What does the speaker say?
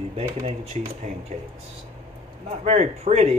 Bacon, egg, and cheese pancakes. Not very pretty.